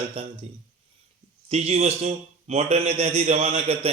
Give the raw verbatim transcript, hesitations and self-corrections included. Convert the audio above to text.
ચાલતા નથી. ત્રીજી વસ્તુ, મોટરને ત્યાંથી રવાના કરતા.